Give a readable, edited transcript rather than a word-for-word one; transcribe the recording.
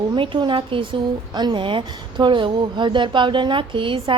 મીઠું નાખીશું અને થોડું એવું હળદર પાવડર નાખી.